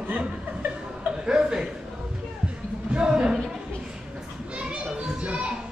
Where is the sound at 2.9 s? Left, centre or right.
Right.